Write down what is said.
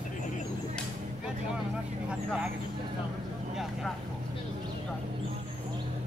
Yeah, cool.